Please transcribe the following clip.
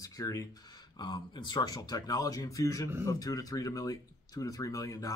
Security, instructional technology infusion of $2 to $3 million.